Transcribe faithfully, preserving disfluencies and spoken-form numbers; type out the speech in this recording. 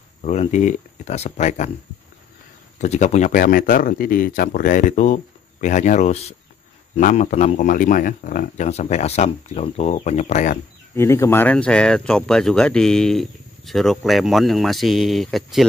Baru nanti kita spraykan. Atau jika punya pH meter, nanti dicampur di air itu pH-nya harus enam atau enam koma lima ya, karena jangan sampai asam jika untuk penyepraian. Ini kemarin saya coba juga di jeruk lemon yang masih kecil.